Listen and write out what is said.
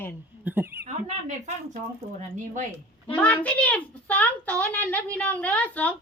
เอานั่นได้ฟังสองตัวนั่นนี่เว้ย บาดที่นี่สองตัวนั่นนะพี่น้องเด้อสอง